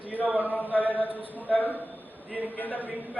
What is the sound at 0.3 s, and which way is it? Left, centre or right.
A man's voice, left.